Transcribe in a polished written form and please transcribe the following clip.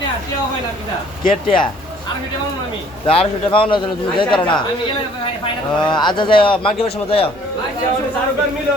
কে টিয়া? 250 টাকা পাও না, তাহলে তুমি যাইতে পারো না। আচ্ছা যাই, মাগরিবের সময় যাই।